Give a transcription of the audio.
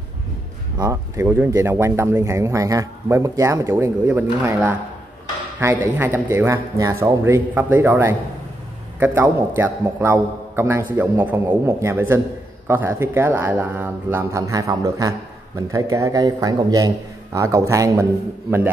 Đó, thì cô chú anh chị nào quan tâm liên hệ Nguyễn Hoàng ha. Với mức giá mà chủ đang gửi cho bên Nguyễn Hoàng là 2 tỷ 200 triệu ha, nhà sổ hồng riêng, pháp lý rõ ràng, kết cấu một trệt một lầu, công năng sử dụng một phòng ngủ một nhà vệ sinh, có thể thiết kế lại là làm thành hai phòng được ha. Mình thiết kế cái khoảng không gian ở cầu thang mình để.